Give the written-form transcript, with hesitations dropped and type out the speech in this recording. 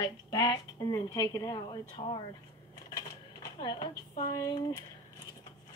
Like back and then take it out. It's hard. Alright, let's find.